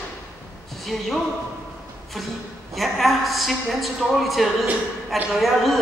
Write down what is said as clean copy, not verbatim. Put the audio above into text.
Så siger jeg, jo, fordi jeg er simpelthen så dårlig til at ride, at når jeg rider,